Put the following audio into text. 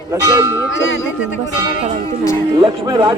Nature ಅಂತೂ ತುಂಬ ಸಕ್ಕತ್ತಾಗಿತ್ತು. ಲಕ್ಷ್ಮೀ.